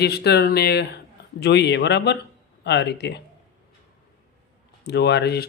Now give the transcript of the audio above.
રજિસ્ટરને જોઈએ, બરાબર? આ રીતે જો આ રજિસ્ટર.